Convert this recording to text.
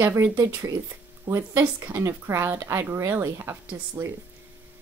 Discovered the truth. With this kind of crowd, I'd really have to sleuth.